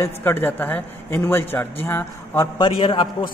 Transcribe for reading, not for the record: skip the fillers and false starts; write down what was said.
Cut जाता है annual charge. जी हाँ, और पर ईयर आपको।